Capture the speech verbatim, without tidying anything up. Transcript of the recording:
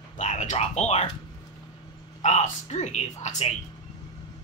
I have a draw four. Oh, screw you, Foxy.